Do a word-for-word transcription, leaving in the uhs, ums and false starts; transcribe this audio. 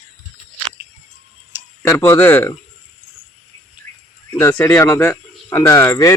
தற்போது இந்த செடியானது அந்த வேர்.